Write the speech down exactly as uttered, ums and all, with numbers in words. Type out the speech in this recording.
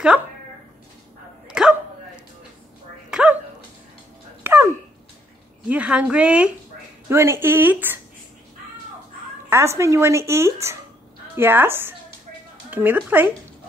Come. Come. Come. Come. You hungry? You wanna eat? Aspen, you wanna eat? Yes? Give me the plate.